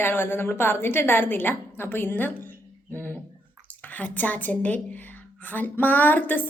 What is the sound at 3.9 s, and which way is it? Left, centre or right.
A woman's voice, left.